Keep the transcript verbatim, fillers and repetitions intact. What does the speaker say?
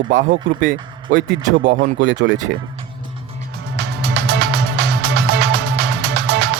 বাহক রূপে ঐতিহ্য বহন করে চলেছে।